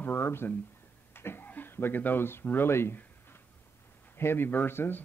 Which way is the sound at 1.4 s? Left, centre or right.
Left.